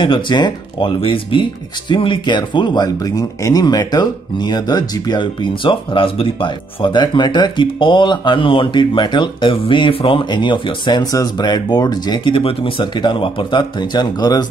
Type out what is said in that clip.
करचें, always be extremely careful while bringing any metal near the GPIO pins of Raspberry Pi. For that matter, keep all unwanted metal away from any of your sensors, breadboard, जे कितें पळय तुमी सर्किटान वापरतात थंयच्यान गरज.